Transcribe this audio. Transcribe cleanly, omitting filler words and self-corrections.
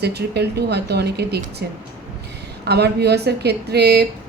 222 হয়তো অনেকে দেখছেন। আমার ভিউয়ার্সের ক্ষেত্রে।